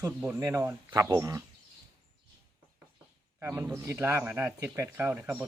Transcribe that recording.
ชุดบนแน่นอน ครับผม ถ้ามันบนติดล่างอ่ะนะ789นะครับ